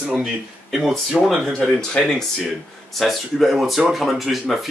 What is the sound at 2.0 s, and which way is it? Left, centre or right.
Speech, centre.